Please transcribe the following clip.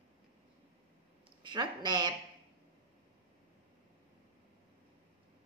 Rất đẹp.